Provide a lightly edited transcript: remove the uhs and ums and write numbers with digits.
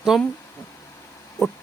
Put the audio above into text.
একদম।